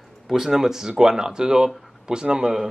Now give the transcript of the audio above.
不是那么直观啊，就是说不是那么。